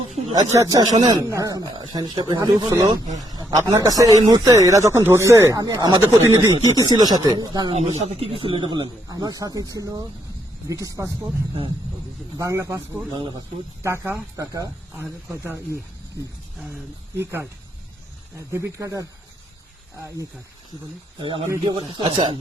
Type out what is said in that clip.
আচ্ছা, শোনেন শাহিন সাহেব, একটু স্লো। আপনার কাছে এই মুহূর্তে এরা যখন ধরছে আমাদের প্রতিনিধি, কি কি ছিল সাথে? আমার সাথে কি কি ছিল এটা বলেন। আমার সাথে ছিল British passport, Bangla passport, Bangla passport, টাকা, টাকা, আর কয়টা ই card, debit card আর ই কার্ড, কি বলে। আমার ভিডিও করতেছে। আচ্ছা।